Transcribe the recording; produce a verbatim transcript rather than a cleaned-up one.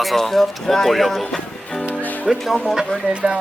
가서 좀 먹고 오려고. With no more burning down.